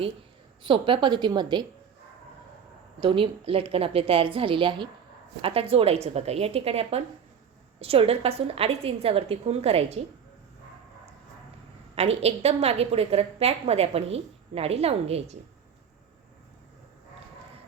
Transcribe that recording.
सोप्या पद्धतीमध्ये दोन्ही लटकन आपले तयार झालेले आहे. आता जोडायचं बघा, या ठिकाणी आपण शोल्डरपासून 2.5 इंचावरती खून करायची आणि एकदम मागे पुढे करत पॅकमध्ये आपण ही नाडी लावून घ्यायची.